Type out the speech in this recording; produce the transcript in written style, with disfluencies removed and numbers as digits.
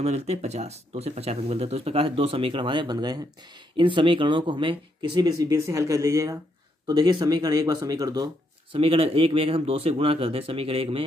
मिलते हैं 50, 2 से 50 अंक मिलते हैं। तो इस प्रकार से दो समीकरण हमारे बन गए हैं। इन समीकरणों को हमें किसी भी विधि से हल कर लीजिएगा। तो देखिए समीकरण एक बार समीकरण दो, समीकरण एक में अगर हम 2 से गुणा कर दें, समीकरण एक में।